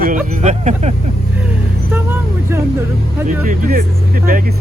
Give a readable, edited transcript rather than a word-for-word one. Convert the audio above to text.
Diyoruz biz de. Tamam mı canlarım? Hadi öptüm Peki bir de belgesel.